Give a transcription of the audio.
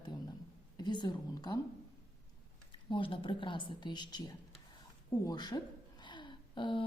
Візерунком можна прикрасити ще кошик.